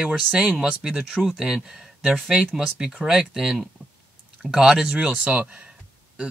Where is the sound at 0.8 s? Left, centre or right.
Centre.